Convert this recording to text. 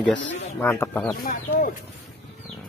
Guys, mantap banget.